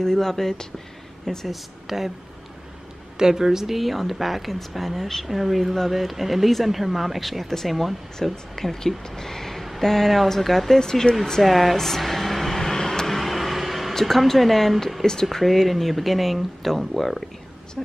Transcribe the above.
Really love it. It says diversity on the back in Spanish, and I really love it. And Elisa and her mom actually have the same one, so it's kind of cute. Then I also got this t-shirt. It says, to come to an end is to create a new beginning, don't worry. So